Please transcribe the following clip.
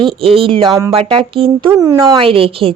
এই লম্বাটা কিন্তু 9 রেখেছি।